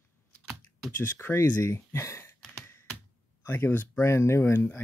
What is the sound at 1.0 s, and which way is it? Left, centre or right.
Speech, left.